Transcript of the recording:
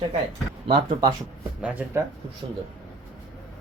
টাকায় মাত্র 500। ম্যাজেন্টা খুব সুন্দর।